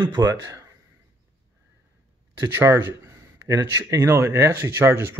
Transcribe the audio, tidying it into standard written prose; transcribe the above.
Input to charge it. And it, you know, it actually charges.